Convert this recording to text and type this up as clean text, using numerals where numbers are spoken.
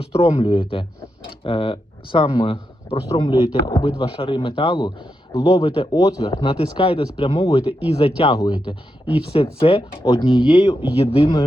Простромлюєте обидва шари металу, ловите отвір, натискаєте, спрямовуєте і затягуєте. І все це однією єдиною.